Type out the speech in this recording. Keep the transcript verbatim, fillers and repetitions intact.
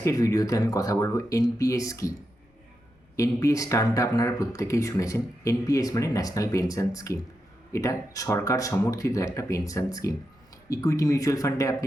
আজকের ভিডিওতে আমি কথা বলবো এনপিএস কি। এনপিএস টার্মটা আপনারা প্রত্যেকেই শুনেছেন। এনপিএস মানে national pension scheme. এটা সরকার সমর্থিত একটা pension scheme. Equity mutual ফান্ডে আপনি।